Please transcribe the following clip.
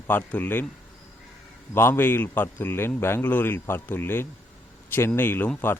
பார்த்துள்ளேன், பாம்பேயில் பார்த்துள்ளேன், பெங்களூரில் பார்த்துள்ளேன், சென்னையிலும்.